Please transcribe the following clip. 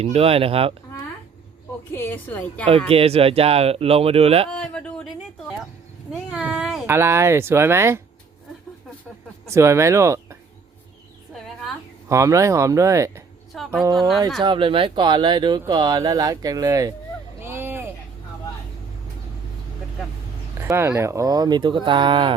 ด้วยนะครับ ฮะโอเคสวยจ้า โอเคสวยจ้าลงมาดูแล้ว เอ้ยมาดูดินี่ตัวนี่ไง อะไรสวยไหม สวยไหมลูก สวยไหมคะ หอมด้วยหอมด้วย ชอบไหม โอ้ ตัวนั้น ยชอบเลยไหมก่อนเลยดูก่อนน่ารักจังเลย นี่ บ้างเนี่ยอ๋อมีตุ๊กตา